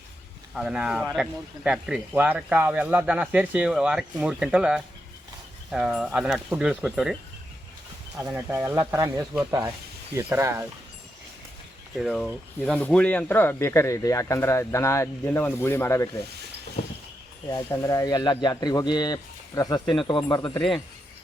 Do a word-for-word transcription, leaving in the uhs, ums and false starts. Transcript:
ಅದನ್ನು ಫ್ಯಾಕ್ಟ್ರಿ ವಾರಕ್ಕೆ ಅವೆಲ್ಲ ದನ ಸೇರಿಸಿ ವಾರಕ್ಕೆ ಮೂರು ಕ್ವಿಂಟಲ್ ಅದನ್ನ ಫುಡ್ ಇಳಿಸ್ಕೊತೇವೆ ರೀ. ಅದನ್ನ ಎಲ್ಲ ಥರ ಮೇಯ್ಸ್ಕೋತ ಈ ಥರ ಇದು ಇದೊಂದು ಗೂಳಿ ಅಂತ ಬೇಕರಿ ಇದು. ಯಾಕಂದ್ರೆ ದನದಿಂದ ಒಂದು ಗೂಳಿ ಮಾಡಬೇಕ್ರಿ. ಯಾಕಂದ್ರೆ ಎಲ್ಲ ಜಾತ್ರೆಗೆ ಹೋಗಿ ಪ್ರಶಸ್ತಿನೂ ತೊಗೊಂಬರ್ತೈತೆ ರೀ.